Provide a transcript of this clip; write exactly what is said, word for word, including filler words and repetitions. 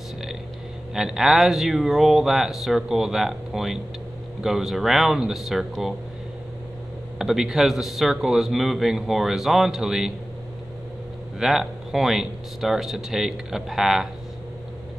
Say. And as you roll that circle, that point goes around the circle. But because the circle is moving horizontally, that point starts to take a path.